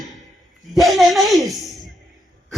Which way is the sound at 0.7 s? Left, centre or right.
Centre.